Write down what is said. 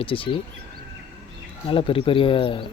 வச்சிச்சு. நல்லா பெரிய பெரிய.